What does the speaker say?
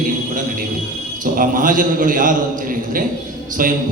ನೀವು ಕೂಡ ನಡೆಯಬೇಕು. ಸೊ ಆ ಮಹಾಜನರುಗಳು ಯಾರು ಅಂತ ಹೇಳಿದರೆ ಸ್ವಯಂ.